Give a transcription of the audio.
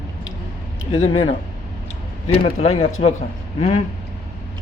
ಇದು main cream ಐತಲ್ಲ, ಹಿಂಗೆ ಹಚ್ಬೇಕು.